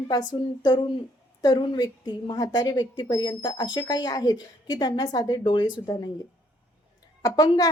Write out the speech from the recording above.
पासून तरुण तरुण व्यक्ती, म्हातारे व्यक्तीपर्यंत असे काही आहेत की त्यांना साधे डोळेसुद्धा नाही आहेत, अपंग.